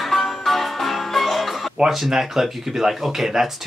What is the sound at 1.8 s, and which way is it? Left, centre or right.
Speech, centre.